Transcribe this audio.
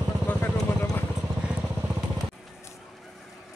Wakati wa maandamano.